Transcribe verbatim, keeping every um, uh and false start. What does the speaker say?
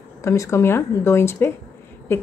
तो हम इसको हम यहाँ दो इंच पे टिक।